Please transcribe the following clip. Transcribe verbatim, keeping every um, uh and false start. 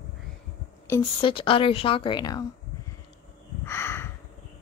In such utter shock right now.